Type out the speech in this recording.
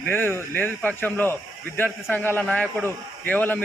లేని పక్షంలో విద్యార్థి సంఘాల నాయకుడు కేవలం.